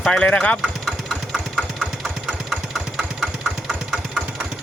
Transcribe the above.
ไฟเลยนะครับ